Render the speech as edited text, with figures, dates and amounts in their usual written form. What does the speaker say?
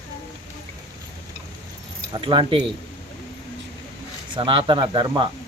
అట్లాంటి సనాతన ధర్మ.